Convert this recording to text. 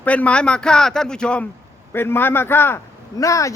เป็นไม้มะค่าท่านผู้ชม เป็นไม้มะค่าหน้า